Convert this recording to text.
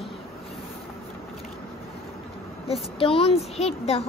The stones hit the